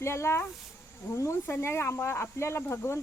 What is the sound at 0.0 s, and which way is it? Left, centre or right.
Speech, left.